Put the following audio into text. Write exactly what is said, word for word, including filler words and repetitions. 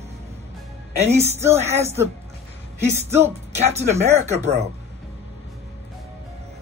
And he still has the... He's still Captain America, bro.